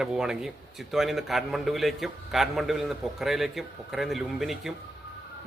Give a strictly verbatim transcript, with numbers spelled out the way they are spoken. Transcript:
പോവുകയാണെങ്കിൽ ചിത്വാനിൽ നിന്ന് കാഠ്മണ്ഡുവിലേക്കും, കാഠ്മണ്ഡുവിൽ നിന്ന് പൊക്കറയിലേക്കും, പൊക്കറയിൽ നിന്ന് ലുംബിനിക്കും.